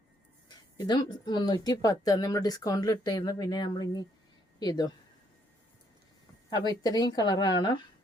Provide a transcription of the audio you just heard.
ഇതും 310. നമ്മൾ ഡിസ്കൗണ്ടിൽ ഇട്ടായിരുന്നു. പിന്നെ നമ്മളിനി ഇതും. അപ്പോൾ ഇത്രയും കളറാണ്.